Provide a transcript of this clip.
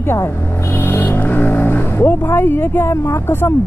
क्या है? ओ भाई ये क्या है, माँ कसम।